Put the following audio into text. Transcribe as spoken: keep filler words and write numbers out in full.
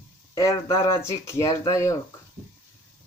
Ev daracık, yerde yok.